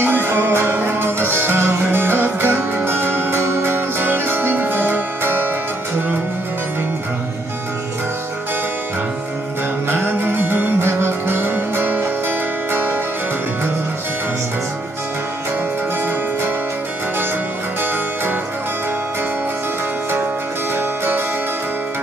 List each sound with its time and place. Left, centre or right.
0.0 s music: right
9.8 s music: right
20.7 s music: right